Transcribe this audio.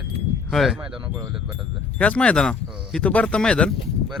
होय. मैदानावर पळवलेत बऱ्याचदा. ह्याच मैदाना? हो. इथं भरतं मैदान. बरं.